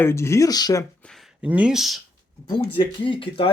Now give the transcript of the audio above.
Гірше, ніж будь-який китайський.